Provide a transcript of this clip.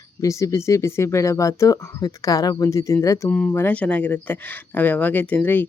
ಬಿಸಿ ಬಿಸಿ bisi bele bath with ಖಾರ ಬೂಂದಿ ತಿಂದರೆ ತುಂಬಾ ಚೆನ್ನಾಗಿರುತ್ತೆ. ನಾವು ಯಾವಾಗೇ ತಿಂದರೆ ಈ.